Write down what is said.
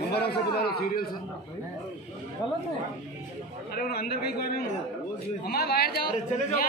नंबरों से बुला लो, सीरियल से। गलत है। अरे उन्होंने अंदर कहीं कोई नहीं, हमारे बाहर जाओ। चले जाओ।